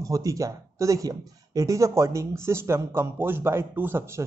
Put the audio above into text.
होती क्या है। तो देखिए, it is a coordinating system compose by two